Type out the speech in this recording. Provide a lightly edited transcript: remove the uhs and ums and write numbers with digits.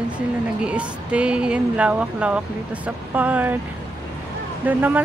Sila nag stay. Lawak-lawak dito sa park. Doon naman.